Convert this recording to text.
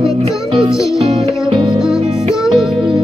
Energy, yeah, we fly, yeah, we free.